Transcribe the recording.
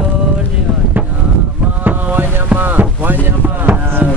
Wanyama, wanyama.